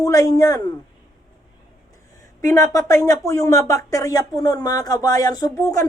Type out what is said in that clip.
Gulay niyan. Pinapatay niya po yung mga bakterya po noon, mga kabayan. Subukan.